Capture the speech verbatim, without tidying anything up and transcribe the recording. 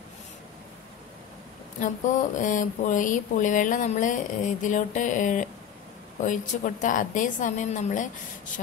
അപ്പോൾ ഈ പുളിവെള്ളം നമ്മൾ ഇതിലോട്ട് ഒഴിച്ചു കൊടുത്ത അതേ സമയം നമ്മൾ.